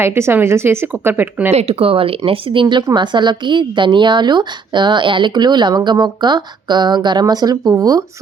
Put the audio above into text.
5 to 7 whistles వేసి cooker పెట్టుకోవాలి. Next దీంట్లోకి మసాలాకి ధనియాలు, యాలకులు, లవంగ మొక్క, గరం మసాలా పువ్వు.